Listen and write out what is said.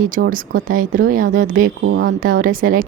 ಜೋಡಿಸ್ಕೋತಾ ಇದ್ರು, ಯಾವ್ದಾವ್ದು ಬೇಕು ಅಂತ ಅವರೇ ಸೆಲೆಕ್ಟ್.